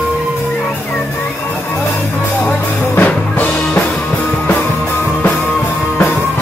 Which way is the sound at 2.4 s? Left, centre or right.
Left.